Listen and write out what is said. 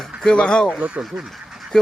คือว่าเฮา ลดต้นทุน คือ